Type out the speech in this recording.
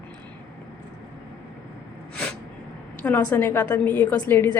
आणि असं नाही का आता मी एकच लेडीज.